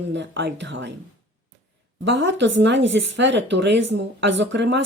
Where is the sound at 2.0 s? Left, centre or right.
Right.